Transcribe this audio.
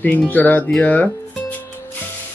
टिंग चढ़ा दिया।